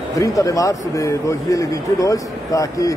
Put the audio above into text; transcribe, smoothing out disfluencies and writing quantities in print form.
30 de março de 2022, está aqui.